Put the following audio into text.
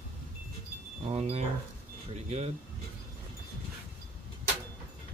On there, pretty good.